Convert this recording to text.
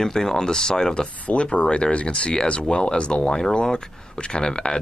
Jimping on the side of the flipper right there, as you can see, as well as the liner lock, which kind of adds